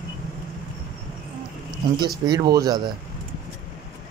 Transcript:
इनकी स्पीड बहुत ज़्यादा है।